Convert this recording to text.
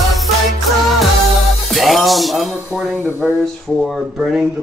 I'm recording the verse for Burning the